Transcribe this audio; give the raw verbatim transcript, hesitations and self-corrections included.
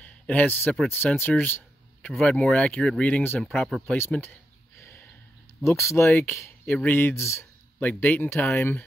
It has separate sensors to provide more accurate readings and proper placement. Looks like it reads like date and time.